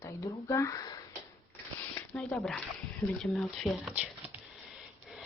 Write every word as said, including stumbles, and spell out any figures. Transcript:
Tutaj druga. No i dobra, będziemy otwierać.